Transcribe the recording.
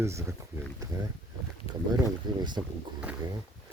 Zamknięte. Kamera dopiero jest tam u góry.